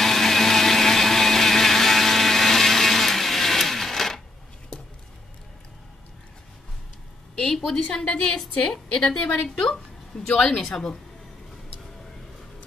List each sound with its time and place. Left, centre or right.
0.0 s blender: centre
7.3 s a sound: centre
7.9 s a woman's voice: left